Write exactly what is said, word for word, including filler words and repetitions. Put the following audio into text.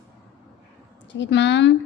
Sakit, ma'am?